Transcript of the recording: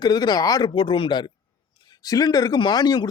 இருக்கிறதுக்கு நான் ஆர்டர் போட்டுருவோம்டாரு. சிலிண்டருக்கு மானியம்.